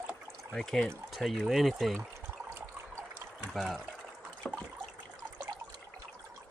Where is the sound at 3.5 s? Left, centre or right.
Centre.